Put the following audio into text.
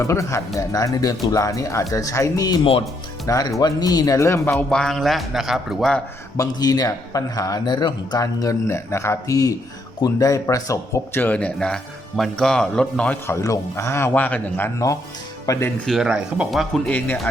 พฤหัสเนี่ยนะในเดือนตุลานี้อาจจะใช้หนี้หมดนะหรือว่าหนี้เนี่ยเริ่มเบาบางแล้วนะครับหรือว่าบางทีเนี่ยปัญหาในเรื่องของการเงินเนี่ยนะครับที่คุณได้ประสบพบเจอเนี่ยนะมันก็ลดน้อยถอยลงว่ากันอย่างนั้นเนาะประเด็นคืออะไรเขาบอกว่าคุณเองเนี่ย